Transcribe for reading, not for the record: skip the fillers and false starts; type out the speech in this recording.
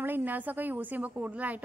നമ്മൾ ഇന്നേഴ്സൊക്കെ യൂസ് ചെയ്യുമ്പോൾ കൂടുതലായിട്ട്.